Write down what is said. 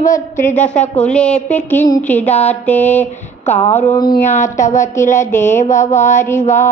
త్రిదశకులేపి కించిదార్తే కారుణ్యా తవ కిల దేవవారి.